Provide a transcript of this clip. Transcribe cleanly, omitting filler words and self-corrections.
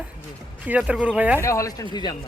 কি জাতের গরু ভাইয়া? এটা হলস্টাইন ফ্রিজিয়ান।